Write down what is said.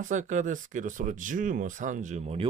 さかですけど、それ10も30も両